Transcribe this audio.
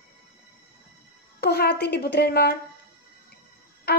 കൊഹാത്തിന്റെ പുത്രന്മാർ.